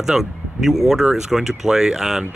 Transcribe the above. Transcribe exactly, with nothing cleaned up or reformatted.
No, New Order is going to play, and